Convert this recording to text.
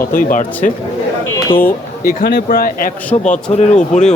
ততই বাড়ছে। তো এখানে প্রায় 100 বছরের উপরে।